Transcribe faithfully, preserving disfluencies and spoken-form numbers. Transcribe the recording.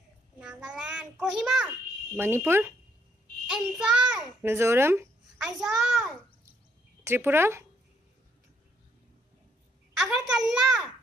Nagaland, Kohima. Manipur. Imphal. Mizoram. Aizawl. Tripura. Agartala.